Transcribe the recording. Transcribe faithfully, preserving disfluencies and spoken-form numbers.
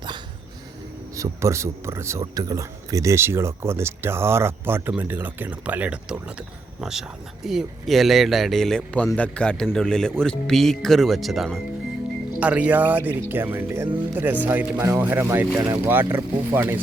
Super super റിസോർട്ടുകളും വിദേശികളൊക്കെ വന്ന് star അപ്പാർട്ട്മെൻറ്റുകളൊക്കെയാണ് പലയിടത്തുള്ളത്. മാഷാ അല്ലാ. ഈ ഇലയുടെ ഇടയിൽ പൊന്തക്കാട്ടിന്റെ ഉള്ളിൽ ഒരു സ്പീക്കർ വെച്ചതാണ്, അറിയാതിരിക്കാൻ വേണ്ടി. എന്ത് രസമായിട്ട് മനോഹരമായിട്ടാണ്. വാട്ടർ പ്രൂഫാണ് ഈ.